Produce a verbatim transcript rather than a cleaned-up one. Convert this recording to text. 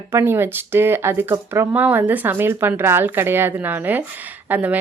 பண்ணி வச்சுட்டு அதுக்கப்புறமா வந்து சமையல் பண்ணுற ஆள் கிடையாது நான். அந்த.